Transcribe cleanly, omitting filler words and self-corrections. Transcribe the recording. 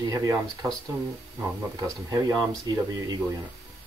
Heavyarms Custom, no, not the custom, Heavyarms EW Eagle unit.